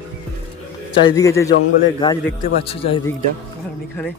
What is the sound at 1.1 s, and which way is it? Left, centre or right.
A man's voice, centre.